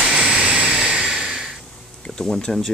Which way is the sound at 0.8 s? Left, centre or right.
Centre.